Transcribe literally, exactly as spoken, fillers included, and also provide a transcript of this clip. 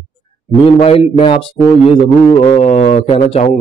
Meanwhile मैं आपको ये ज़रूर कहना चाहूँगा।